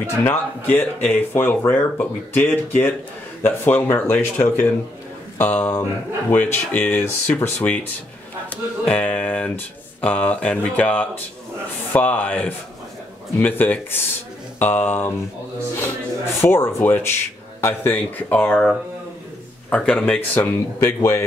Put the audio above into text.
We did not get a foil rare, but we did get that foil Marit Lage token, which is super sweet. And we got 5 mythics, 4 of which I think are going to make some big waves.